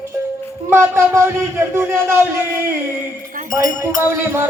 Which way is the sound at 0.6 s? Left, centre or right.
Right.